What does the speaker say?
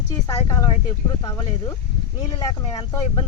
సాయకాలం అయితే ఎప్పుడూ తవ్వలేదు. నీళ్లు లేక మేము ఎంతో ఇబ్బంది.